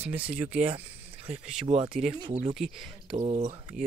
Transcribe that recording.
इसमें से जो क्या है खुशबू आती रहे फूलों की। तो ये।